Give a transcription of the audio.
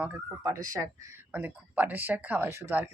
আমাকে খুব পাটের শাক, মানে খুব পাটের শাক খাওয়ায় শুধু আর।